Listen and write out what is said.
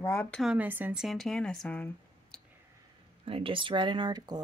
Rob Thomas and Santana song I just read an article.